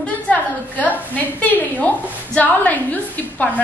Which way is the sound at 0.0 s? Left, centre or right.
Centre.